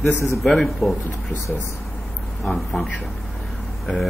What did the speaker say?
This is a very important process and function.